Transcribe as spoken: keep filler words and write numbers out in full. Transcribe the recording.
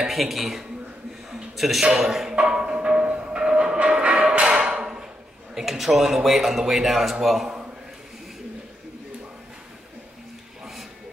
Pinky to the shoulder and controlling the weight on the way down as well.